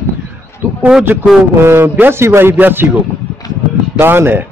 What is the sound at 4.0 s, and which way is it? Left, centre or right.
Speech, right.